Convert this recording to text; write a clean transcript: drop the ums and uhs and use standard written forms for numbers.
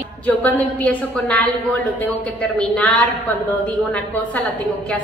Yo cuando empiezo con algo lo tengo que terminar, cuando digo una cosa la tengo que hacer.